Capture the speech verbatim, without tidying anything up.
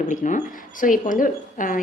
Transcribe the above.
கண்டுபிடிக்கணும். ஸோ இப்போ வந்து.